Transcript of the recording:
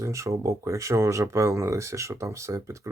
З іншого боку, якщо ви вже впевнилися, що там все підключено,